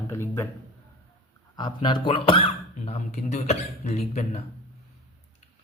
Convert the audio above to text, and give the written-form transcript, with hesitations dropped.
লিখবেন, আপনার কোনো নাম কিন্তু লিখবেন না।